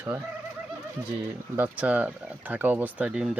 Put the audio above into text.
হয় যে বাচ্চা থাকা অবস্থায় ডিম।